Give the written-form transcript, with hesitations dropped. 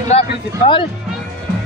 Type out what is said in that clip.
Entrada principal.